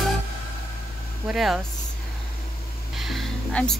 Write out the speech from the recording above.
What else? I'm